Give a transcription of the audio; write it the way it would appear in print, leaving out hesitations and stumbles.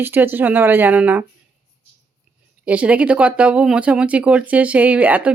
বৃষ্টি হচ্ছে সন্ধ্যাবেলা জানো না। এসে দেখি তো কর্তাবাবু মোছামুছি করছে, সেই এত।